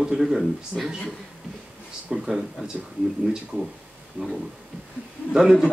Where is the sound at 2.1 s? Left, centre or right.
Centre.